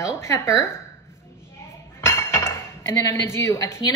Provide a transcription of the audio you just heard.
Bell pepper. And then I'm gonna do a can